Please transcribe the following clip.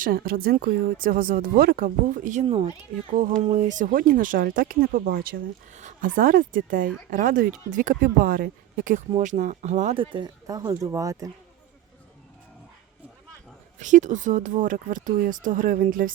Родзинкою цього зоодворика був єнот, якого ми сьогодні, на жаль, так і не побачили. А зараз дітей радують дві капібари, яких можна гладити та годувати. Вхід у зоодворик вартує 100 гривень для